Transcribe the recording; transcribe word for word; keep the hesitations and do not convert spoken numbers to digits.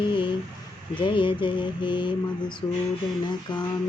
జయ జయ హే Madhusudana.